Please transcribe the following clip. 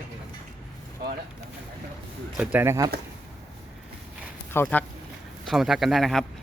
พอแล้ว สนใจนะครับ เข้ามาทักกันได้นะครับ